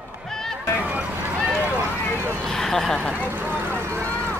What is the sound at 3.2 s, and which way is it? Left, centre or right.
Vehicle, right.